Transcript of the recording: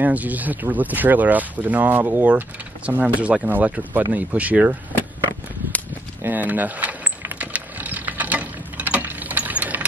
You just have to lift the trailer up with a knob, or sometimes there's like an electric button that you push here. And